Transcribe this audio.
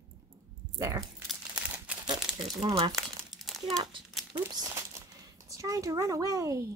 There. Oh, there's one left. Get out. Oops. It's trying to run away.